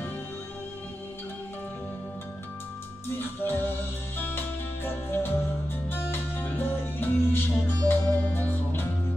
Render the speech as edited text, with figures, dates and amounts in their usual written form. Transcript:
מכתב קטן לאיש שכבר רחוק.